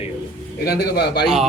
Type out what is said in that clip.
এখান থেকে বাড়ি।